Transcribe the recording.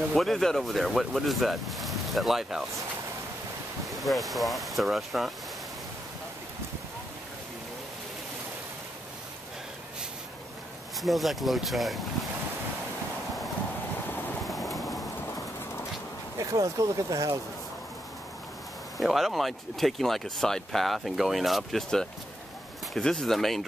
What is that over there? What is that? That lighthouse? Restaurant. It's a restaurant? Smells like low tide. Yeah, come on, let's go look at the houses. Yeah, well, I don't mind taking like a side path and going up just to, because this is the main